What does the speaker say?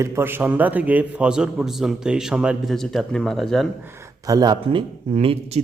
এরপর সন্ধ্যা থেকে ফজর পর্যন্ত এই সময়ের ভিতরে যদি আপনি মারা যান তাহলে আপনি নিশ্চিত।